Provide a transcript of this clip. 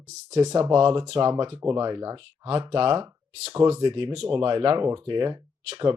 Strese bağlı travmatik olaylar, hatta psikoz dediğimiz olaylar ortaya çıkabilir.